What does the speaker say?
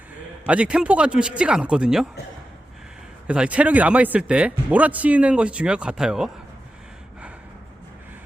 아직 템포가 좀 식지가 않았거든요. 그래서 아직 체력이 남아있을 때 몰아치는 것이 중요할 것 같아요.